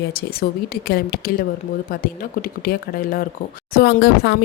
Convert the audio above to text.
So வீட்டுக்கு கிளம்பிட்டு கீழே வரும்போது பார்த்தீங்கன்னா குட்டி குட்டியாக கடையெல்லாம் இருக்கும். ஸோ அங்கே சாமி.